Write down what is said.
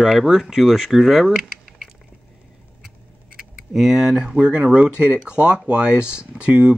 Jeweler screwdriver. And we're going to rotate it clockwise to